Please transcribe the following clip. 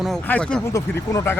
High school পর্যন্ত free, কোনো টাকা।